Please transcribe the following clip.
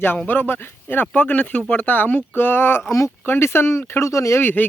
જાઉં, બરોબર? એના પગ નથી ઉપડતા. અમુક અમુક કન્ડિશન ખેડૂતોની એવી થઈ.